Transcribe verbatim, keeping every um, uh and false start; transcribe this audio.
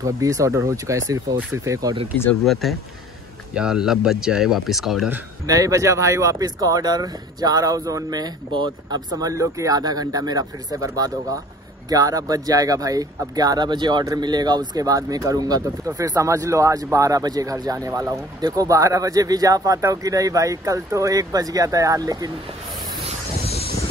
बीस ऑर्डर हो चुका है, सिर्फ और सिर्फ एक ऑर्डर की ज़रूरत है। यार लब बच जाए वापस का ऑर्डर। नहीं बजा भाई वापस का ऑर्डर, जा रहा हूँ जोन में बहुत। अब समझ लो कि आधा घंटा मेरा फिर से बर्बाद होगा, ग्यारह बज जाएगा भाई। अब ग्यारह बजे ऑर्डर मिलेगा, उसके बाद मैं करूँगा तो, तो फिर समझ लो आज बारह बजे घर जाने वाला हूँ। देखो बारह बजे भी जा पाता हूँ कि नहीं भाई, कल तो एक बज गया था यार, लेकिन।